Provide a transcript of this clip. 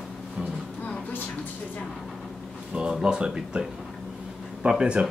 嗯，不想吃这样。 Lost appetite. 大便小。